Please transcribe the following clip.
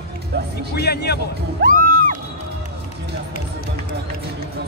Нихуя не было.